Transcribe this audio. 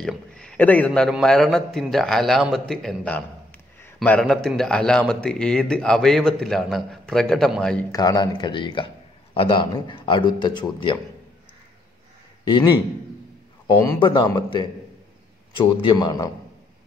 ഏതായിരുന്നാലും മരണത്തിൻ്റെ അലാമത്ത് എന്താണ്? മരണത്തിൻ്റെ അലാമത്ത് ഏത് അവയവത്തിലാണ് പ്രകടമായി കാണാൻ കഴിയുക? അതാണ് അടുത്ത ചോദ്യം. ഇനി ഒമ്പതാമത്തെ ചോദ്യമാണ്.